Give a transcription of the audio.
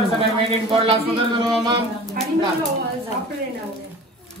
வேண்டின் பொருளா சுதர்மமாம். சாப்பிடுறேன்.